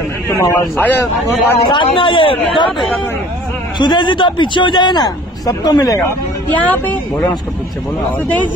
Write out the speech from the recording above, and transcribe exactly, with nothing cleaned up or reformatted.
तुम आवाज साथ में आ जाइए। सुदेश जी तो आप पीछे हो जाइए ना, सबको मिलेगा। यहाँ पे बोलो ना उसको पीछे बोलो। सुदेश।